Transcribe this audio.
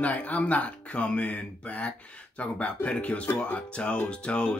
Night, I'm not coming back. Talking about pedicures for our toes, toes.